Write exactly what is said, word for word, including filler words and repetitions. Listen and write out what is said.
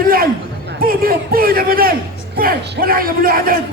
Lai, Bubu, Puy na Baday, Pe, wala yung bulanan.